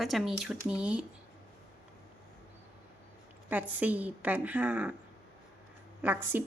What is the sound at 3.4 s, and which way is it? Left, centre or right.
Speech, centre.